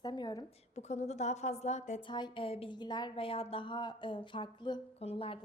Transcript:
İstemiyorum. Bu konuda daha fazla detay bilgiler veya daha farklı konularda.